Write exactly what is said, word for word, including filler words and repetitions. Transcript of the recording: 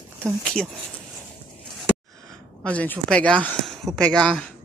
Então aqui, ó. Ó, gente, vou pegar, vou pegar.